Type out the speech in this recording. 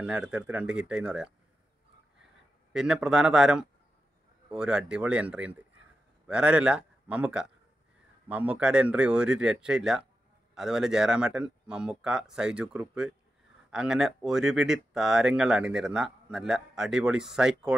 തന്നെ അടുത്തടുത്ത് രണ്ട് ഹിറ്റായി എന്ന് പറയാം. പിന്നെ പ്രധാന താരം ഒരു അടിപൊളി എൻട്രി ഉണ്ട്, വേറെ ആരുമല്ല, മമ്മൂക്ക. മമ്മൂക്കയുടെ എൻട്രി ഒരു രക്ഷയില്ല. അതുപോലെ ജയറാമേട്ടൻ, മമ്മൂക്ക, സൈജു കുറുപ്പ്, അങ്ങനെ ഒരു പിടി താരങ്ങൾ അണിനിരുന്ന നല്ല അടിപൊളി സൈക്കോ.